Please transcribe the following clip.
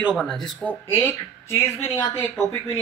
बनना है, जिसको एक चीज भी नहीं आती, एक टॉपिक भी नहीं।